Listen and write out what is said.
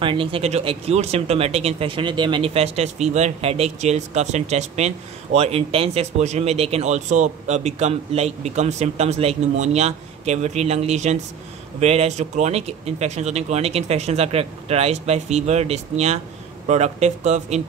Findings है कि जो acute symptomatic infection है, they manifest as fever, headache, chills, coughs and chest pain, और intense exposure में they can also become symptoms like pneumonia, cavitary lung lesions. Whereas जो chronic infection होते हैं, chronic infections are characterized by fever, dyspnea, productive cough in।